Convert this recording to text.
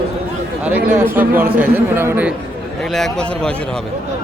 আর এগুলো সব বড় সাইজের, মোটামুটি এগুলো 1 বছর বয়সের হবে।